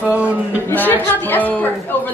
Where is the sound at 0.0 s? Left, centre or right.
Centre.